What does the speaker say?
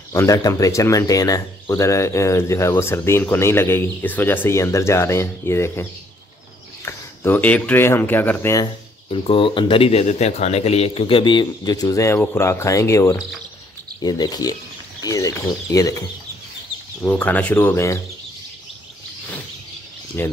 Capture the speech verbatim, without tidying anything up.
अंदर temperature maintain है, उधर जो है वो सर्दी इनको नहीं लगेगी, इस वजह से ये अंदर जा रहे हैं। ये देखें, तो एक ट्रे हम क्या करते हैं, इनको अंदर ही दे देते हैं खाने के लिए, क्योंकि अभी जो चूज़े हैं वो खुराक खाएंगे। और ये देखिए, ये देखें, ये देखें, वो खाना शुरू हो गए हैं। ये।